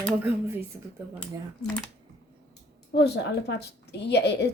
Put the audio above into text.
Mogą wyjść z gotowania. Boże, ale patrz, ja,